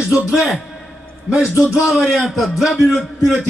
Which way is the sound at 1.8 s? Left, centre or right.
Centre.